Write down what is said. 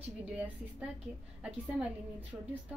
Video ya sistake akisema aliniintroduce.